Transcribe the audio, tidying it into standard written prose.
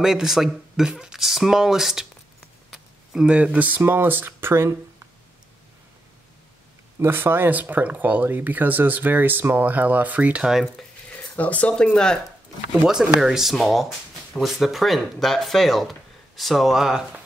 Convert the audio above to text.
I made this like the smallest print, the finest print quality, because it was very small. I had a lot of free time. Something that wasn't very small was the print that failed. So